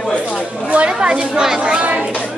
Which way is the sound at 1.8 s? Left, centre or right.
Right.